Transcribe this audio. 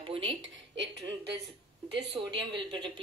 Carbonate. This sodium will be replaced.